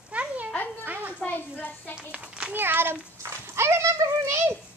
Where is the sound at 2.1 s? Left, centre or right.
Right.